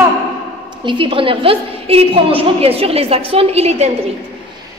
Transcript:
Les fibres nerveuses et les prolongements, bien sûr, les axones et les dendrites.